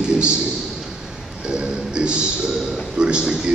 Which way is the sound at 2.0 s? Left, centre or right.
Right.